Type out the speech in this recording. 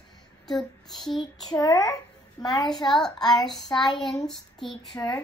To Teacher Marcel, our science teacher.